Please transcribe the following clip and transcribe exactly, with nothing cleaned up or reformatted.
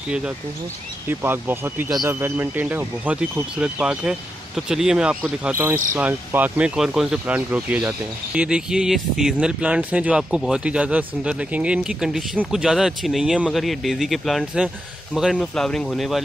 किए जाते हैं। ये पार्क बहुत ही ज़्यादा वेल मेंटेन्ड है और बहुत ही खूबसूरत पार्क है। तो चलिए मैं आपको दिखाता हूँ इस पार्क में कौन कौन से प्लांट ग्रो किए जाते हैं। ये देखिए, ये सीजनल प्लांट्स हैं जो आपको बहुत ही ज़्यादा सुंदर दिखेंगे। इनकी कंडीशन कुछ ज़्यादा अच्छी नहीं है, मगर ये डेजी के प्लांट्स हैं, मगर इनमें फ्लावरिंग होने वाली।